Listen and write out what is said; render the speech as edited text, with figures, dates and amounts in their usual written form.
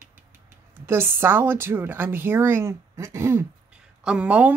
The solitude, I'm hearing a moment.